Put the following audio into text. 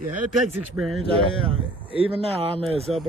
Yeah, it takes experience. Yeah. Even now I mess up.